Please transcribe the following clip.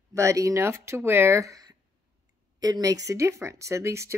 But enough to where it makes a difference, at least to